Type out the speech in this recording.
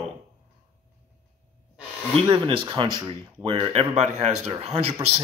We live in this country where everybody has their 100%